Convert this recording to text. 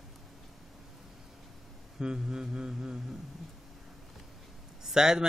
शायद।